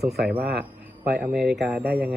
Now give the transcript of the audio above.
สงสัยว่าไปอเมริกาได้ยังไง